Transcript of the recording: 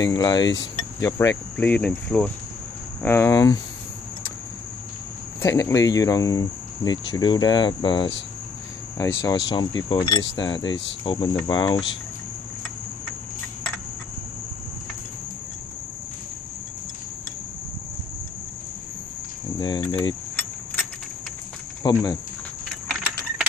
Like your brake bleed and fluid. Technically you don't need to do that, but I saw some people this that they open the valves and then they pump it.